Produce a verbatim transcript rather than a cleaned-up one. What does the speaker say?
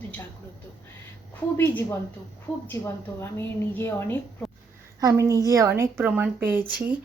জাগ্রত, খুবই জীবন্ত, খুব জীবন্ত। আমি নিজে অনেক আমি নিজে অনেক প্রমাণ পেয়েছি।